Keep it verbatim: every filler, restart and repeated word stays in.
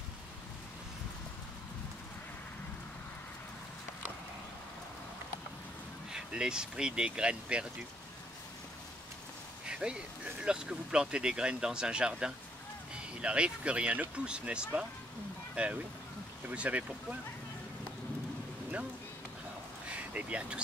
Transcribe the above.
L'esprit des graines perdues. Oui, lorsque vous plantez des graines dans un jardin, il arrive que rien ne pousse, n'est-ce pas? Eh oui. Et vous savez pourquoi? Non? Eh bien, tout